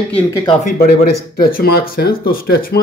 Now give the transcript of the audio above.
कि इनके काफ़ी बड़े बड़े स्ट्रेच मार्क्स हैं, तो स्ट्रेच।